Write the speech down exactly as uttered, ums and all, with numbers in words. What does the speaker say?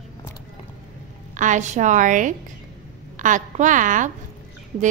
A shark, a crab.